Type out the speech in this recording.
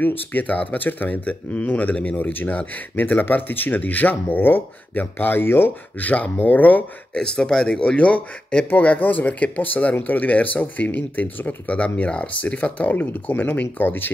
Spietata, ma certamente una delle meno originali, mentre la particina di Jeanne Moreau, abbiamo Paio, Jeanne Moreau, e sto paio di cogliò, è poca cosa perché possa dare un tono diverso a un film intento soprattutto ad ammirarsi, rifatto a Hollywood come nome in codice.